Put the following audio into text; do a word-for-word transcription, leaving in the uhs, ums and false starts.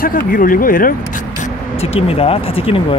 착각 위로 올리고 얘를 탁탁 제낍니다. 다 제끼는 거예요.